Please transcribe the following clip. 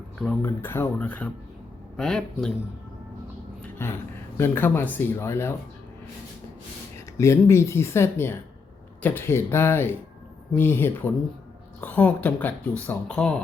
รอเงินเข้านะครับ แป๊บหนึ่ง เงินเข้ามา 400 แล้ว เหรียญ BTZ เนี่ย จะเทรดได้มีเหตุผลข้อจำกัดอยู่ 2 ข้อ